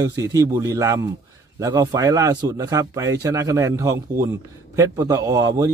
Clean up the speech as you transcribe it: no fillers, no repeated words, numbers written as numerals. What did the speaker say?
4ที่บุรีรัมย์แล้วก็ไฟล่าสุดนะครับไปชนะคะแนนทองพูนเพชรปตอเมื่อ